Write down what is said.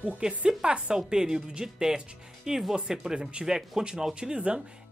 Porque se passar o período de teste e você, por exemplo, tiver que continuar utilizando,